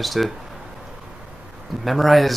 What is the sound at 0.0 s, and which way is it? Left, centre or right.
Speech, centre.